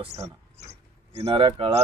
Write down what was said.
असताना येणाऱ्या काळात.